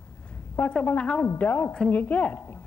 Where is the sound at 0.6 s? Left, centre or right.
Left.